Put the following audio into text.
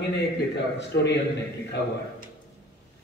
ने एक लिखा, हिस्टोरियन ने लिखा हुआ है।